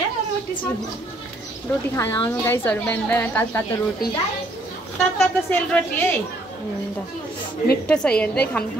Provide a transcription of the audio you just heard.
रोटी खान आउनु गाइसहरू, बिहान बिहान तातो तातो रोटी, तातो तातो सेलरोटी है। मिठो छ, हेर्दै खाम।